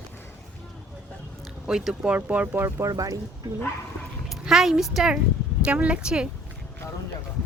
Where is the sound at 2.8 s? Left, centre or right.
Right.